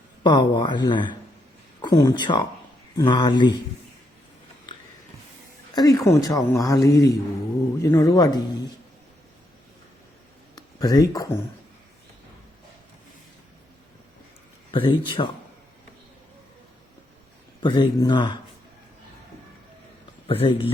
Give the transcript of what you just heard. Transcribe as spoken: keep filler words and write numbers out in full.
ပါဝါအလံခွန်ခြောက် ငါး လေးအဲ့ဒီခွန်ခြောက် ငါး လေးတွေကိုကျွန်တော်တို့ကဒီပရိတ်ခွန်ပရိတ်ခြောက်ပရိတ်ငါးပရိတ်